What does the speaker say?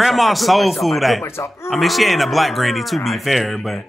Grandma soul food at? I mean, she ain't a black granny, to be fair, but.